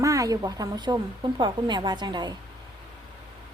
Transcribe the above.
มาอยู่บ่ท่านผู้ชม คุณพ่อคุณแม่ว่าจังใด